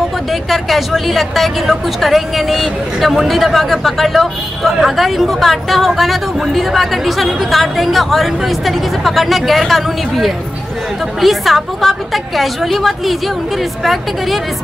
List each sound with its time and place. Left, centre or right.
0.3 s speech: centre